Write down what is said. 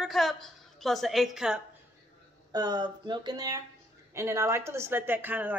Cup plus an eighth cup of milk in there. And then I like to just let that kind of